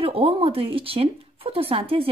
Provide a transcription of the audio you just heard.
Olmadığı için fotosentez